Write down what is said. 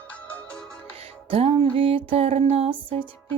Там вітер носить.